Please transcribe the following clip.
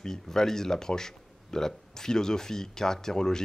Valise l'approche de la philosophie caractérologique.